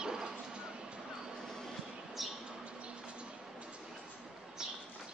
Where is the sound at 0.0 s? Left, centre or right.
Centre.